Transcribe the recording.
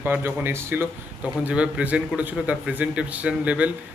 পাওয়ার যখন এসেছিলো তখন যেভাবে প্রেজেন্ট করেছিল, তার প্রেজেন্টেশন লেভেল।